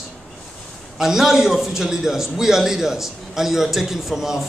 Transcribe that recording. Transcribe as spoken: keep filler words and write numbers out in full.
And now you are future leaders. We are leaders, and you are taking from our.